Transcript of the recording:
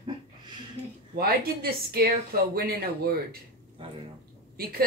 Why did the Scarecrow win an award? I don't know. Because.